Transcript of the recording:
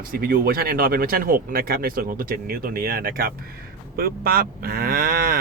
CPU เวอร์ชัน Android เป็นเวอร์ชัน6นะครับในส่วนของตัว 7 นิ้วตัวนี้นะครับ ปึ๊บปั๊บ